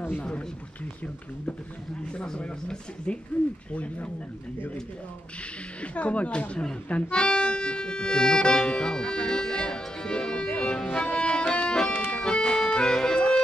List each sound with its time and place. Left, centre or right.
2.1 s speech: left
5.8 s speech: left
11.1 s music: left